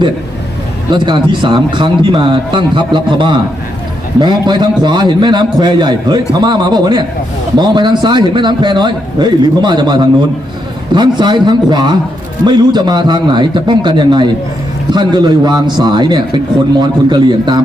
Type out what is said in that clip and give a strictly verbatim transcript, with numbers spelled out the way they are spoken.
ด็จ รัชกาลที่สามครั้งที่มาตั้งทัพรับพม่า มองไปทางขวาเห็นแม่น้ำแควใหญ่เฮ้ยพม่ามาเปล่าวะเนี่ยมองไปทางซ้ายเห็นแม่น้ำแควน้อยเฮ้ยหรือพม่าจะมาทางโน้น ทั้งซ้ายทั้งขวาไม่รู้จะมาทางไหนจะป้องกันยังไง ท่านก็เลยวางสายเนี่ยเป็นคนมอญคนกะเหรี่ยงตาม